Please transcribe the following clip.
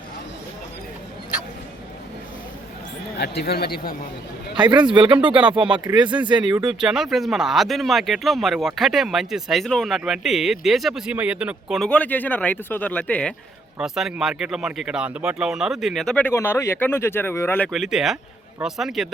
Hi friends, welcome to Gana Pharma Creations and YouTube channel. Friends, మన ఆధునిక మార్కెట్లో మరి ఒక్కటే మంచి సైజులో ఉన్నటువంటి దేశపు సీమ ఎద్దును కొనుగోలు చేసిన రైతు సోదరులు అయితే ప్రస్తుతానికి మార్కెట్లో మనకి ఇక్కడ అందుబాటులో ఉన్నారు. దీన్ని ఎంత పెట్టుకున్నారు, ఎక్కడి నుంచి వచ్చారు వివరాలకు వెళితే ప్రస్తుతానికి ఎద్దు.